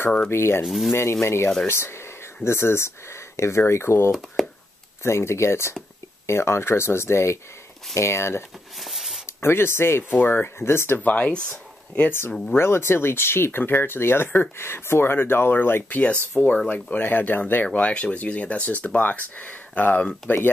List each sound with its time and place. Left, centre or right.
0.3 s speech: left
0.7 s speech: centre
1.2 s speech: left
4.4 s a sound: centre
5.0 s speech: left
8.7 s a sound: centre
9.2 s speech: left
10.2 s speech: left
11.0 s speech: left
12.5 s speech: left
15.9 s speech: left
16.7 s speech: left
17.7 s speech: left